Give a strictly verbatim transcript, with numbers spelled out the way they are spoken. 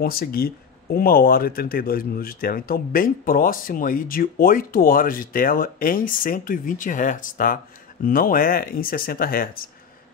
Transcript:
Conseguir uma hora e trinta e dois minutos de tela. Então, bem próximo aí de oito horas de tela em cento e vinte hertz, tá? Não é em sessenta hertz.